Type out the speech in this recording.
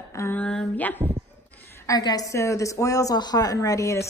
Yeah. All right, guys, so this oil's all hot and ready. It is